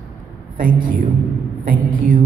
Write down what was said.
Thank you. Thank you.